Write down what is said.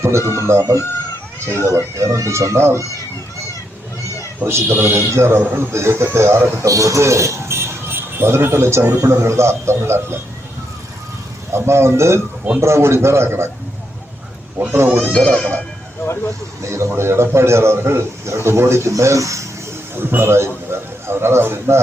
பழக்கம் இல்லாமல் செய்தவர். ஏனென்று சொன்னால், புரட்சித் தலைவர் எம்ஜிஆர் அவர்கள் இந்த இயக்கத்தை ஆரம்பித்த பொழுது 18 லட்சம் உறுப்பினர்கள் தான் தமிழ்நாட்டில். அம்மா வந்து 1.5 கோடி பேர் ஆக்கினாங்க. 1.5 கோடி பேர் ஆக்கினாங்க. இன்னைக்கு நம்முடைய எடப்பாடியார் அவர்கள் 2 கோடிக்கு மேல் உறுப்பினராகியிருக்கிறார். அதனால அவர் என்ன